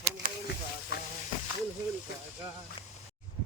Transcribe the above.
Hul hul bagan, hul hul bagan.